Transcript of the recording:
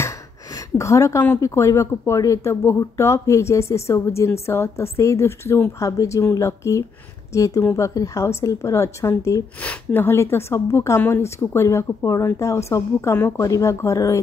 ଘର କାମ ବି କରିବାକୁ ପଡ଼େ, ତ ବହୁତ ଟଫ୍ ହେଇଯାଏ ସେସବୁ ଜିନିଷ। ତ ସେଇ ଦୃଷ୍ଟିରୁ ମୁଁ ଭାବେ ଯେ ମୁଁ ଲକି, ଯେହେତୁ ମୋ ପାଖରେ ହାଉସ୍ ହେଲ୍ପର୍ ଅଛନ୍ତି। ନହେଲେ ତ ସବୁ କାମ ନିଜକୁ କରିବାକୁ ପଡ଼ନ୍ତା, ଆଉ ସବୁ କାମ କରିବା ଘରର।